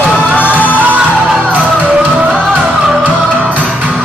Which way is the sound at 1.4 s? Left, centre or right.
Right.